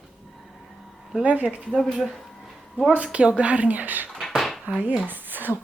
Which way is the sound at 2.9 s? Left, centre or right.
Right.